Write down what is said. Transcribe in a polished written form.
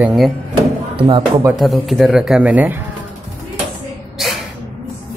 तो मैं आपको बता दूँ किधर रखा है मैंने।